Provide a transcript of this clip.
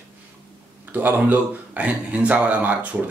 तो अब हम लोग हिंसा वाला मार्ग छोड़।